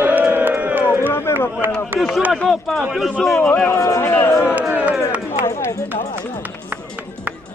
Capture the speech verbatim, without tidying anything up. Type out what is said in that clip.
Più su la coppa, più su! Vai, vai, vai, vai.